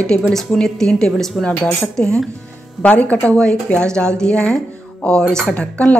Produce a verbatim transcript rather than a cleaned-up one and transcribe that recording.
Table spoon या तीन table spoon आप डाल सकते हैं। बारीक कटा हुआ एक प्याज डाल दिया है और इसका ढक्कन।